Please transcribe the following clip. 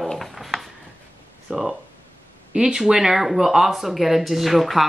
So each winner will also get a digital copy.